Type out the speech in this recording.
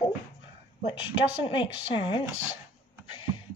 Which doesn't make sense.